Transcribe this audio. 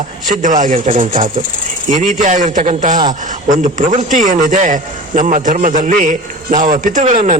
ಸಿದ್ಧವಾಗಿರ್ತಕ್ಕಂತಹದ್ದು. ಈ ರೀತಿಯಾಗಿರ್ತಕ್ಕಂತಹ ಒಂದು ಪ್ರವೃತ್ತಿ ಏನಿದೆ ನಮ್ಮ ಧರ್ಮದಲ್ಲಿ, ನಾವು ಪಿತೃಗಳನ್ನು.